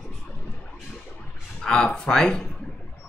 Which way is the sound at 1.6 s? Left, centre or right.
Centre.